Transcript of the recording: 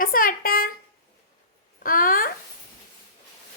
कसं वाटता? आ?